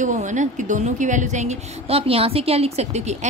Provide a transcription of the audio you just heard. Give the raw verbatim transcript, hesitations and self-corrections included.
वो है ना कि दोनों की वैल्यूज आएंगी। तो आप यहाँ से क्या लिख सकते हो कि।